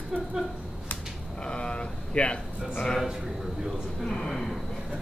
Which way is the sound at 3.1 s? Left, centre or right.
Centre.